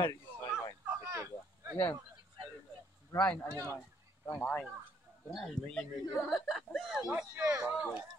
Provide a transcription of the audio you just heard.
Is my mind. Takiego. Wiem. Brian, a nie Mine. Brian. Mind. Brian. M, I, N, G. To jest po angielsku.